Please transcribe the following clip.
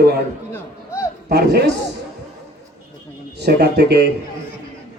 পারভেজ সেখান থেকে।